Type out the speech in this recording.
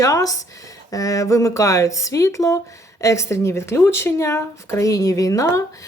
Час, вимикають світло, екстрені відключення, в країні війна.